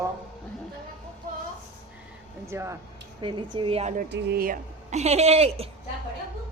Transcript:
જો પેલી ચીવી આડોટી રહી.